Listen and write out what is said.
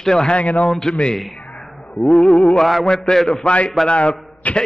Still hanging on to me. Ooh, I went there to fight, but I'll tell